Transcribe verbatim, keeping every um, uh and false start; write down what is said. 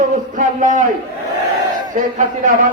স্থান নয়। শেখ হাসিনা।